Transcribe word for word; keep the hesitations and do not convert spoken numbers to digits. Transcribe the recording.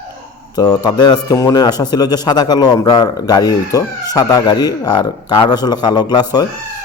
তো তাদের আজকে মনে আশা ছিল যে সাদা কালো আমরা গাড়ি হইতো, সাদা গাড়ি আর কার আসলে কালো গ্লাস হয়।